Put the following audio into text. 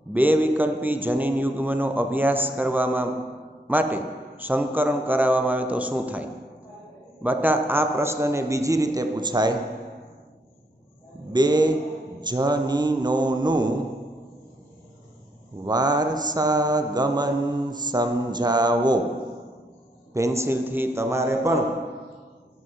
બે વિકલ્પી જનીન યુગ્મનો અભ્યાસ કરવામાં માટે સંકરણ કરાવવામાં આવે તો શું થાય? બટા, આ પ્રશ્નને બીજી રીતે પૂછાય, બે જનીનોનું વારસાગમન સમજાવો. પેન્સિલથી તમારે પણ.